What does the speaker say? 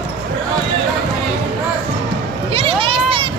Get it, Mason!